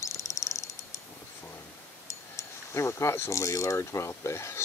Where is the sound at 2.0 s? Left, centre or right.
Left.